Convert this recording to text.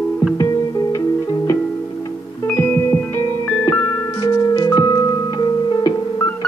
(no speech)